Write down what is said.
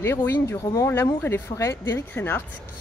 L'héroïne du roman L'amour et les forêts d'Éric Reinhardt.